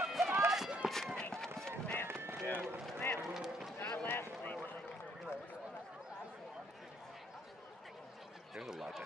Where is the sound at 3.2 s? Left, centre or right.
Centre.